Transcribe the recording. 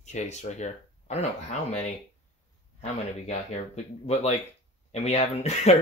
Case right here. I don't know how many we got here, but like, and we haven't.